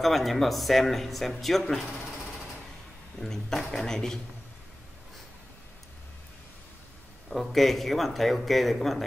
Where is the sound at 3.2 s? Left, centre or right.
Centre.